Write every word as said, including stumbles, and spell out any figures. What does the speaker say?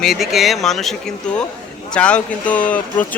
এদিকে মানুষে কিন্তু চাও কিন্তু প্রচুর।